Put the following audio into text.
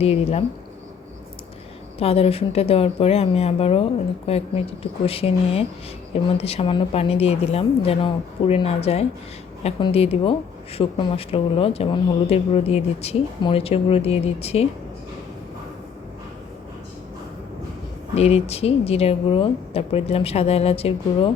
দিয়ে দিলাম। তো আদা রসুনটা দেওয়ার পরে আমি আবারও কয়েক মিনিট একটু কষিয়ে নিয়ে এর মধ্যে সামান্য পানি দিয়ে দিলাম যেন পুড়ে না যায়। এখন দিয়ে দিব শুকনো মশলাগুলো, যেমন হলুদের গুঁড়ো দিয়ে দিচ্ছি, মরিচের গুঁড়ো দিয়ে দিচ্ছি, জিরার গুঁড়ো, তারপরে দিলাম সাদা এলাচের গুঁড়ো।